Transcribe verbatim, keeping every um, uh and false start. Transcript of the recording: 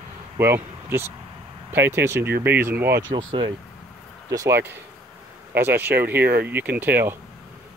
Well, just pay attention to your bees and watch, you'll see. Just like as I showed here, you can tell.